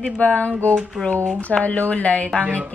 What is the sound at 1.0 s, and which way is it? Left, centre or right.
Speech, left.